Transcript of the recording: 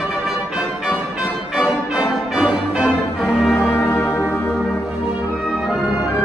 (no speech)